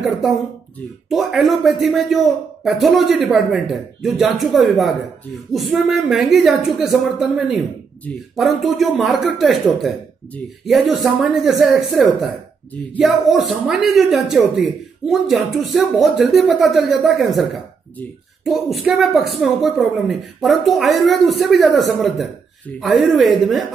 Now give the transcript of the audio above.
करता हूं। तो एलोपैथी में जो पैथोलॉजी डिपार्टमेंट है, जो जांचों का विभाग है, उसमें मैं महंगी जांचों के समर्थन में नहीं हूं। परंतु जो मार्कर टेस्ट होते हैं या जो सामान्य जैसे एक्सरे होता है या और सामान्य जो जांचें होती है, उन जांचों से बहुत जल्दी पता चल जाता है कैंसर का। तो उसके मैं पक्ष में हूं, कोई प्रॉब्लम नहीं। परंतु आयुर्वेद उससे भी ज्यादा समृद्ध है। आयुर्वेद में।